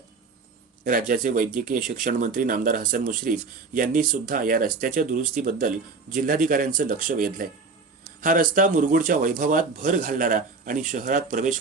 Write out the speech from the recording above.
राज्याचे वैद्यकीय शिक्षण मंत्री नामदार हसन मुश्रीफ यांनी सुद्धा या रस्त्याच्या दुरुस्तीबद्दल जिल्हाधिकाऱ्यांचं लक्ष वेधलंय. हा रस्ता मुरगुडच्या वैभवात भर घालणारा आणि शहरात प्रवेश.